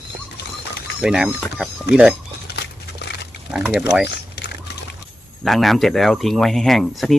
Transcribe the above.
ด้วยน้ำนะครับแบบนี้เลย ล้างให้เรียบร้อย ล้างน้ำเสร็จแล้วทิ้งไว้ให้แห้งสักนิด